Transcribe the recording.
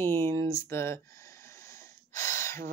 The